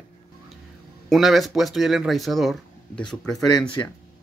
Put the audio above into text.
Una vez puesto ya el enraizador de su preferencia,